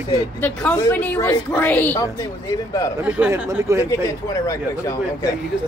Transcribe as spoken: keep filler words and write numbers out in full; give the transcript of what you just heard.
The company was great. The company was even better. Let me go ahead. Let me go ahead and pay. Get that twenty right quick, Sean. Yeah, let me go ahead and Okay. pay you. Just